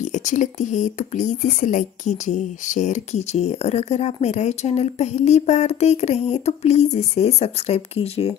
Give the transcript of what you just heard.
अच्छी लगती है तो प्लीज़ इसे लाइक कीजिए, शेयर कीजिए और अगर आप मेरा ये चैनल पहली बार देख रहे हैं तो प्लीज़ इसे सब्सक्राइब कीजिए।